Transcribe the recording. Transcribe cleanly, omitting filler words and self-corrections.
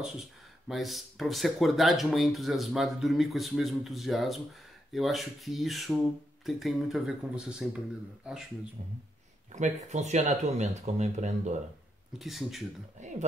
Mas para você acordar de manhã entusiasmado e dormir com esse mesmo entusiasmo, eu acho que isso tem muito a ver com você ser empreendedor. Acho mesmo. Como é que funciona a tua mente como empreendedora? Em que sentido? Em